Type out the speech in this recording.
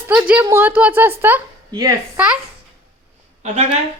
जे महत्वाचं असतं. येस. काय? आता काय?